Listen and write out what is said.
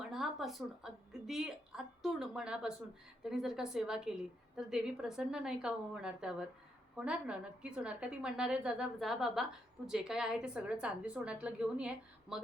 मनापासून, अगदी आतून मनापासून त्यांनी जर का सेवा केली तर देवी प्रसन्न नाही का होणार त्यावर? होणार ना, नक्कीच होणार. का ती म्हणणार आहे, जा जा जा बाबा, तू जे काय आहे ते सगळं चांदी सोन्यातलं घेऊन ये, मग.